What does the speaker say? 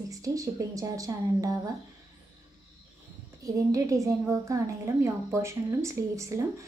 60 shipping ചാർജാണ് ഉണ്ടാവുക. ഇതിന്റെ design work ആണെങ്കിലും യോക്ക് പോർഷനിലും സ്ലീവ്സിലും.